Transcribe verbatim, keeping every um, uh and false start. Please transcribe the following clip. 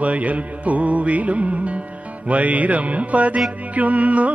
വയൽ പൂവിലും വൈരം പതിക്കുന്നു.